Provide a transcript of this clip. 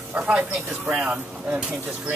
Or probably paint this brown and then paint this green.